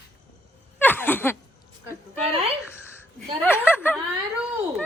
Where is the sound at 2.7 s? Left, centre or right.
Centre.